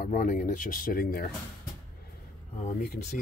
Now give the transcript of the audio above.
Running, and it's just sitting there. You can see